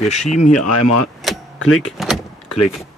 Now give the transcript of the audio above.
Wir schieben hier einmal Klick, Klick.